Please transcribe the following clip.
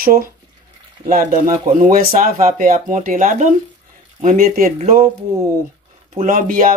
Cho ladan ankò. Nou wè sa, vapè ap monte ladan. Mwen mete dlo pou lanbi a.